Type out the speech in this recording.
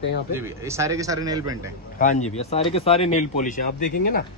यहाँ पे। जी भैया, ये सारे के सारे नेल पेंट हैं। हाँ जी भैया, सारे के सारे नेल पॉलिश हैं। आप देखेंगे ना।